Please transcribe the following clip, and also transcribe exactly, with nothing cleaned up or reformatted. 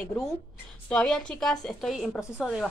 Gru. Todavía, chicas, estoy en proceso de